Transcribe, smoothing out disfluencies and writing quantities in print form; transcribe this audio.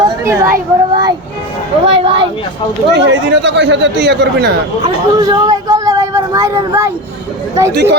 সত্যি ভাই, বড় ভাই, ও ভাই ভাই। তুই সেই দিনও তো কইছ যে তুই ইয়ে করবি না। আর পুরুষ ও ভাই করলে ভাই, বড় মাইরের ভাই ভাই। তুই।